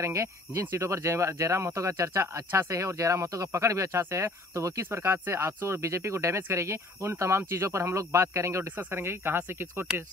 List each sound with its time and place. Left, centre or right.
0.0 s speech: right